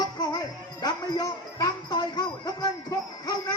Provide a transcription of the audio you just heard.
เข้าให้ดำไม่ยอมดำต่อยเข้าน้ำเงินชกเข้าหน้า